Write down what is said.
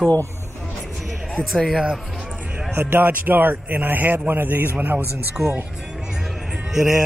Cool. It's a Dodge Dart, and I had one of these when I was in school. It